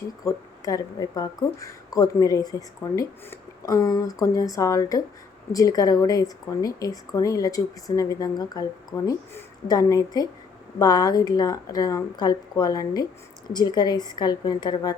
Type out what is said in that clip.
కరివేపాకు, కొత్తిమీర వేసేసుకోండి. కొంచెం సాల్ట్, జీలకర్ర కూడా వేసుకోండి. వేసుకొని ఇలా చూపిస్తున్న విధంగా కలుపుకొని దాన్ని అయితే బాగా ఇట్లా కలుపుకోవాలండి. జీలకర్ర వేసి కలిపిన తర్వాత.